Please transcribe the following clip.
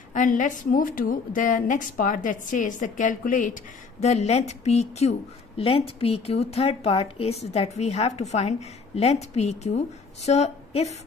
And let's move to the next part that says the calculate the length PQ. Length PQ, third part is that we have to find length PQ. So if